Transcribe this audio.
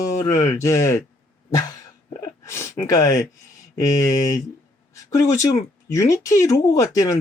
이제 그러니까 그리고 지금 유니티 로고가 뜨는.